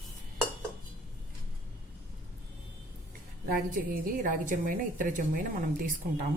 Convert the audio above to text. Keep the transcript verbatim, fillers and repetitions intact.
రాగి ఇది రాగి చెంబైనా ఇతర చెంబైనా మనం తీసుకుంటాము.